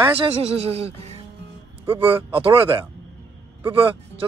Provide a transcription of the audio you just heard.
よしよしよしよし。ププ、あ、取られたやん。ププ、ちょっ